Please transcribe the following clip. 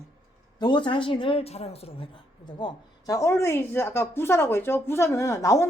너 자신을 자랑스러워해라. 그리고 자, always 아까 부사라고 했죠. 부사는 나온.